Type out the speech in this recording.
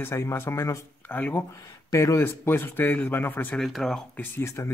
Ahí más o menos algo, pero después ustedes les van a ofrecer el trabajo que sí están.